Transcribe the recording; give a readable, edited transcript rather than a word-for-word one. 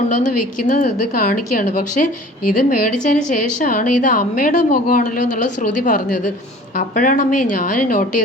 കൊണ്ടുവന്ന് വിൽക്കുന്നത് ഇത് കാണിക്കുകയാണ്. പക്ഷേ ഇത് മേടിച്ചതിന് ശേഷമാണ് ഇത് അമ്മയുടെ മുഖമാണല്ലോ എന്നുള്ളത് ശ്രുതി പറഞ്ഞത്. അപ്പോഴാണ് അമ്മയെ ഞാൻ നോട്ട്.